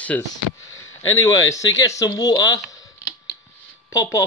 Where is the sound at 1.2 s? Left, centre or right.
Left.